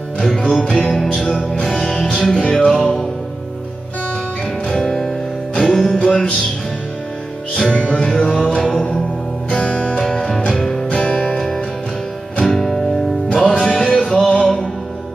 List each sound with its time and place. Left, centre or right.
0.5 s music: centre
2.7 s music: centre
4.6 s music: centre
7.6 s music: left
9.5 s music: left; by 10.9 s centre
10.9 s music: left
11.1 s music: centre
13.3 s music: left